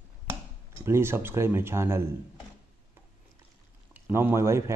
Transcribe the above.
Please subscribe my channel. Now my wife.